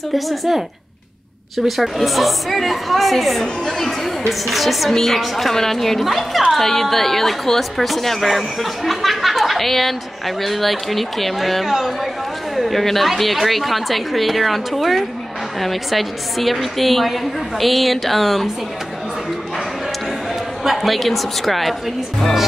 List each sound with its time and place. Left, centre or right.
0.1 s speech: centre
1.8 s speech: centre
20.6 s speech: centre